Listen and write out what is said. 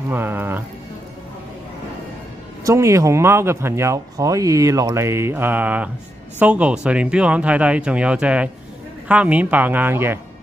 咁啊，中意熊貓嘅朋友可以落嚟Sogo 瑞蓮錶行睇睇，仲有隻黑面白眼嘅。